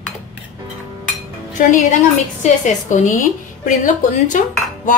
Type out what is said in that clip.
చూడండి, ఈ విధంగా మిక్స్ చేసేసుకొని ఇప్పుడు ఇందులో కొంచెం